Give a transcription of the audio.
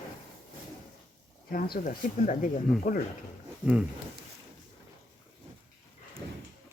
장수다 10분도 안 되게 막 고르려고.